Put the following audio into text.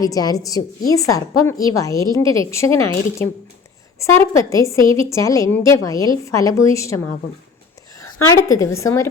വിചാരിച്ചു, ഈ സർപ്പം ഈ വയലിന്റെ രക്ഷകനായിരിക്കും. സർപ്പത്തെ സേവിച്ചാൽ എന്റെ വയൽ ഫലഭൂയിഷ്ടമാകും. അടുത്ത ദിവസം ഒരു